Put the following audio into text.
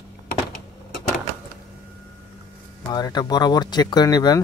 আর এটা বরাবর চেক করে নেবেন।